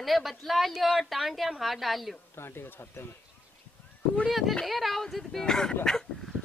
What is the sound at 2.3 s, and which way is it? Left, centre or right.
Speech, left.